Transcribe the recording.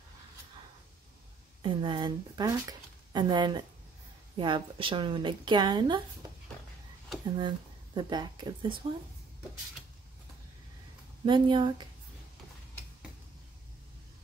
And then the back. And then we have Shownu again. And then the back of this one. Minhyuk.